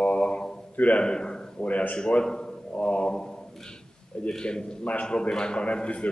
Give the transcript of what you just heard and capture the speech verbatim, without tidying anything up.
Türelmük óriási volt. A egyébként más problémákkal nem küzdő.